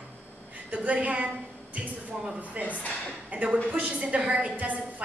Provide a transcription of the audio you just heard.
The good hand takes the form of a fist, and though it pushes into her, it doesn't fight.